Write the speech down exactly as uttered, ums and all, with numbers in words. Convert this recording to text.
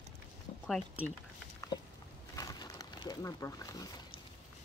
Quite deep. Get my box out.